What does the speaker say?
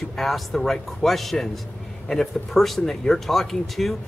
To ask the right questions. And if the person that you're talking to